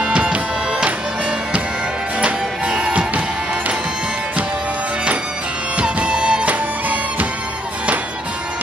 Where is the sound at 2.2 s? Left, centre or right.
Right.